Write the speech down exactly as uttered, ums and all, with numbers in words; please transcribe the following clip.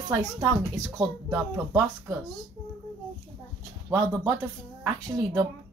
Butterfly's tongue is called the proboscis, while the butterfly, actually the.